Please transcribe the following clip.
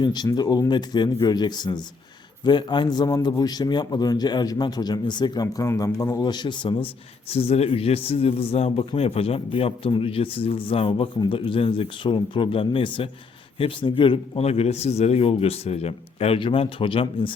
İçinde olumlu etkilerini göreceksiniz. Ve aynı zamanda bu işlemi yapmadan önce Ercüment Hocam Instagram kanalından bana ulaşırsanız sizlere ücretsiz yıldızname bakımı yapacağım. Bu yaptığımız ücretsiz yıldızname bakımında üzerinizdeki sorun, problem neyse hepsini görüp ona göre sizlere yol göstereceğim. Ercüment Hocam.